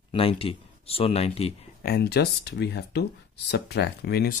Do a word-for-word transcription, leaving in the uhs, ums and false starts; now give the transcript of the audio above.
ninety. So ninety, and just we have to subtract. When you